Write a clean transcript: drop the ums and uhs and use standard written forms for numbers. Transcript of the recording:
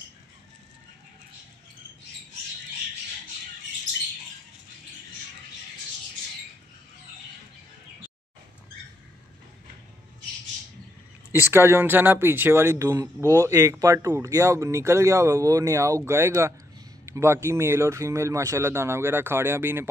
इसका जो है ना पीछे वाली दुम, वो एक पार्ट टूट गया, निकल गया हुआ, वो नया उगाएगा। बाकी मेल और फीमेल माशाल्लाह दाना वगैरह खा रहे हैं। अभी इन्हें।